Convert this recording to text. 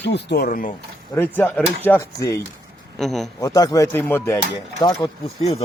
Ту сторону. Рычаг цей. Отак в цій моделі. Так от пустив.